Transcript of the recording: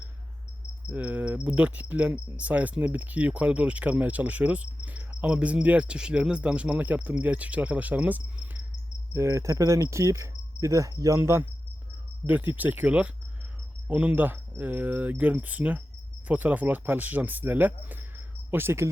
Bu dört iplen sayesinde bitkiyi yukarı doğru çıkarmaya çalışıyoruz. Ama bizim diğer çiftçilerimiz, danışmanlık yaptığım diğer çiftçi arkadaşlarımız tepeden iki ip, bir de yandan dört ip çekiyorlar. Onun da görüntüsünü fotoğraf olarak paylaşacağım sizlerle. O şekilde.